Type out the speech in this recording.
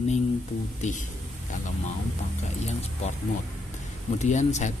Kuning putih kalau mau pakai yang sport mode. Kemudian saya